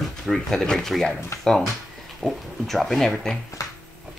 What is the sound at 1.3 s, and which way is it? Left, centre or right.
Speech, left.